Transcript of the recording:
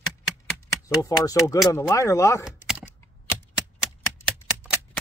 So far, so good on the liner lock.